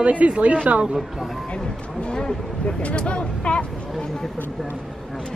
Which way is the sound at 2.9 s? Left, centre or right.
Left.